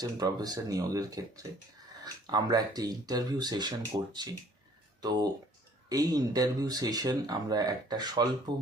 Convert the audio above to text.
Professor নিয়োগের ক্ষেত্রে আমরা একটা ইন্টারভিউ সেশন করছি। তো এই ইন্টারভিউ সেশন আমরা একটা স্বল্প